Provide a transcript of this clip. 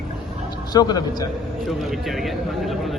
ಶೋಕದ picture. ಶೋಕದ ಪಿಕ್ಚರ್ಗೆ.